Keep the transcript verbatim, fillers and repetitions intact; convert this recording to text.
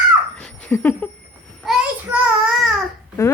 아이고.